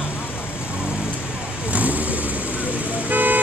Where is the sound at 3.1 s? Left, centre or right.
Right.